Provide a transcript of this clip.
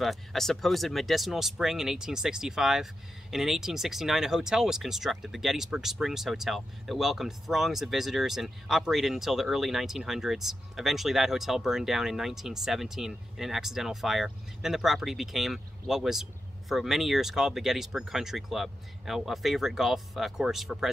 A supposed medicinal spring in 1865, and in 1869 a hotel was constructed, the Gettysburg Springs Hotel, that welcomed throngs of visitors and operated until the early 1900s. Eventually that hotel burned down in 1917 in an accidental fire. Then the property became what was for many years called the Gettysburg Country Club, a favorite golf course for President.